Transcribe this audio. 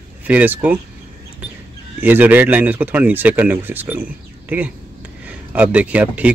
फिर इसको ये जो रेड लाइन है इसको थोड़ा नीचे करने की कोशिश करूँगा, ठीक है। अब देखिए अब ठीक।